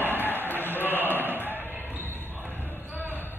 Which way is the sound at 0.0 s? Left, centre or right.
Right.